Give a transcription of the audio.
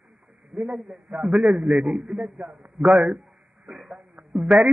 Village lady, girl, very.